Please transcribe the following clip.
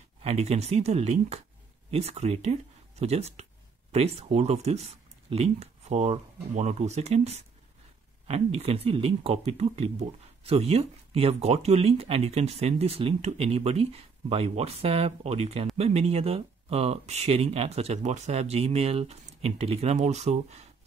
And you can see the link is created. So just press hold of this link for 1 or 2 seconds and you can see link copy to clipboard. So here you have got your link and you can send this link to anybody by WhatsApp, or you can by many other sharing apps such as WhatsApp, Gmail, in Telegram also.